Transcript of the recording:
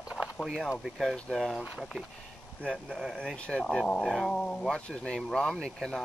Well, yeah, because they said that what's his name, Romney cannot.